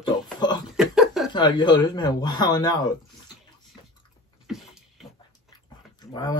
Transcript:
What the fuck? Like, yo, this man wilding out. Wilding.